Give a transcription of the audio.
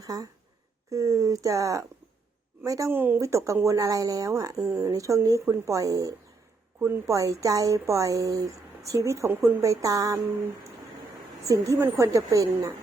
คะ คือจะ ไม่ต้องวิตกกังวลอะไรแล้วอ่ะในช่วงนี้คุณปล่อยใจปล่อยชีวิตของคุณไปตาม สิ่งที่มันควรจะเป็นน่ะ